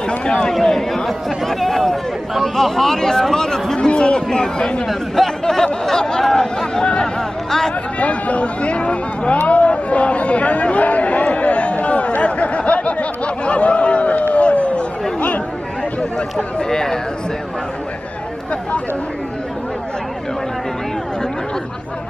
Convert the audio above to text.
The hottest cut of human centipede. Yeah, same way.